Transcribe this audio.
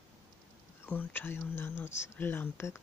Wyłączają na noc lampę.